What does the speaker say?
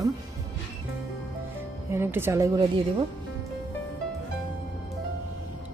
এখানে একটু চালের গুঁড়া দিয়ে দেবো।